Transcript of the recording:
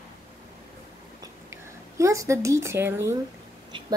Here's the detailing.